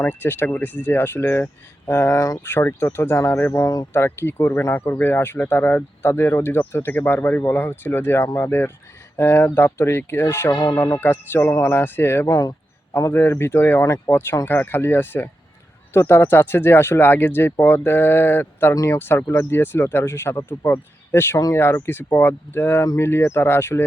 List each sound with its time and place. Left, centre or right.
0.0 s speech: left
3.5 s speech: left
3.9 s speech: left
12.3 s speech: left
13.1 s speech: left
18.7 s speech: left
18.9 s speech: left